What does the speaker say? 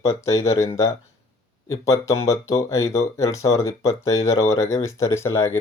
25ರಿಂದ 29/5/2025ರವರೆಗೆ ವಿಸ್ತರಿಸಲಾಗಿದೆ.